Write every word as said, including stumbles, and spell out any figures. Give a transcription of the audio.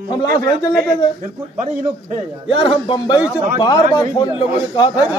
हम लाश नहीं चलने देंगे। बिल्कुल, बड़े ये लोग थे यार। यार हम बम्बई से बार बार फोन लोगों ने कहा था।